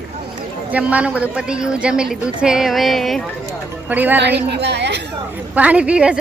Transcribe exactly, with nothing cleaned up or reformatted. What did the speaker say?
જમવાનું બધું પતી ગયું, જમી લીધું છે. હવે થોડી વાર રહીને પાણી પીવે છે.